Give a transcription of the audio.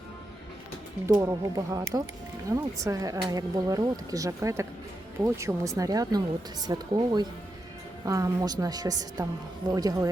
Дорого багато. Ну, це як болеро, такий жакетик по чомусь нарядному, от святковий. Можна щось там ви одягли.